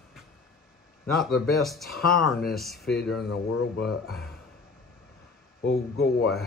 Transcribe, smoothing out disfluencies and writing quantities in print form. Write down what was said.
Not the best harness fitter in the world, but we'll go